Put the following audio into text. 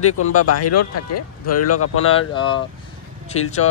যদি কোনোবা বাহিৰত থাকে, ধৰি লওক আপোনাৰ শিলচৰ।